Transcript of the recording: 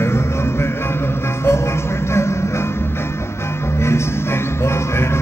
False pretender.